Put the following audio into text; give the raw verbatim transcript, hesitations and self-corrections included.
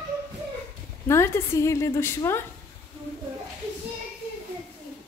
Nerede sihirli duş var?